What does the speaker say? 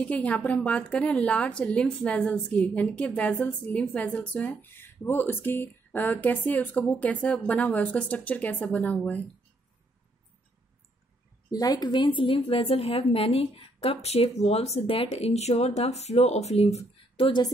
ठीक है, यहाँ पर हम बात करें large lymph vessels की, यानी कि vessels, lymph vessels जो है वो उसकी कैसे, उसका वो कैसा बना हुआ है, उसका स्ट्रक्चर कैसा बना हुआ है। Like veins, lymph vessel have many cup shape valves that ensure the flow of lymph. तो जैसे